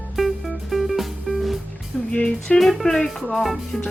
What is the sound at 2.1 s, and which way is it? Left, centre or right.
Music, left.